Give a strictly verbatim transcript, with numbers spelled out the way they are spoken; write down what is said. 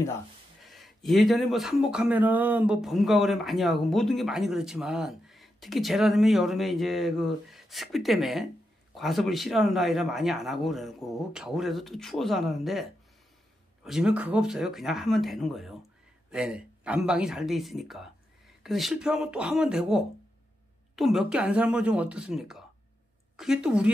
예전에 뭐 삽목하면은 뭐 봄, 가을에 많이 하고 모든 게 많이 그렇지만 특히 제라늄이 여름에 이제 그 습기 때문에 과습을 싫어하는 아이라 많이 안 하고 그러고 겨울에도 또 추워서 안 하는데 요즘엔 그거 없어요. 그냥 하면 되는 거예요. 왜? 난방이 잘 돼 있으니까. 그래서 실패하면 또 하면 되고 또 몇 개 안 살면 좀 어떻습니까? 그게 또 우리.